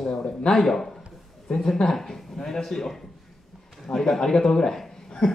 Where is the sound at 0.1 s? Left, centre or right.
Left.